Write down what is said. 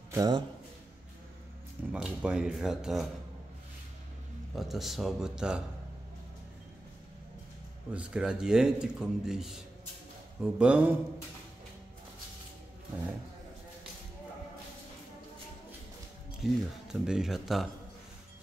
Tá? Mas o banheiro já tá. Falta só botar os gradientes, como diz o bom. É. Aqui, ó, também já tá.